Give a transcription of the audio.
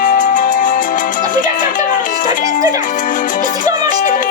Bir dakika arkadaşlar, bir kadar. İstiklal Marşı'nı.